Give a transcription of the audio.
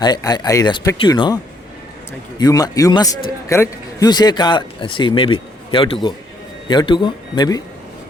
I respect you, no? Thank you. You must, correct? You say car, see, maybe you have to go. You have to go, maybe?